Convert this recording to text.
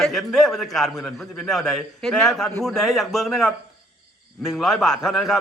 เห็นเด้บรรยากาศมื้อนั้นมันจะเป็นแนวใด แต่ท่านผู้ใดอยากเบิ่งนะครับ100 บาทเท่านั้นครับ